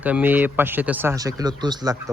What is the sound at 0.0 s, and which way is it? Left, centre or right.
Speech, centre.